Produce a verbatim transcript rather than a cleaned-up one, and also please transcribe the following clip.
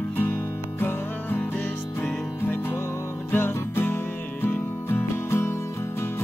Kahdesti me kohdattiin.